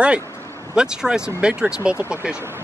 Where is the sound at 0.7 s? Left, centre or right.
Centre.